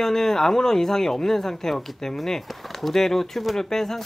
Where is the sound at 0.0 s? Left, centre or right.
Centre.